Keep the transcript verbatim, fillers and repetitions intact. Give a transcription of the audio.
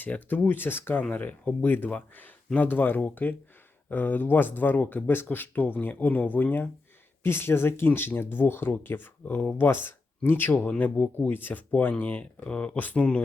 Активуються сканери обидва на два роки. Е, У вас два роки безкоштовні оновлення. Після закінчення двох років е, у вас нічого не блокується в плані е, основної.